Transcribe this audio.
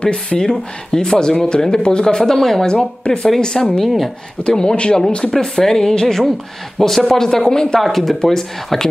Prefiro ir fazer o meu treino depois do café da manhã, mas é uma preferência minha. Eu tenho um monte de alunos que preferem ir em jejum. Você pode até comentar aqui depois, aqui.